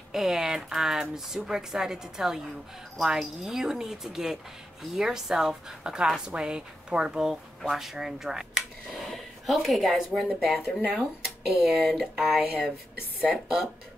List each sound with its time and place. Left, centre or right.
0.1 s a woman's voice: centre
12.4 s a woman's voice: centre